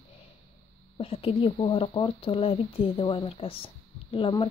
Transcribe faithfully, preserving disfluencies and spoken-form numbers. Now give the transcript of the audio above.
Waxa kaliya kuu hore qoorta laabideeda waay markaas.